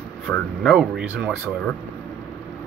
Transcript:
For no reason whatsoever.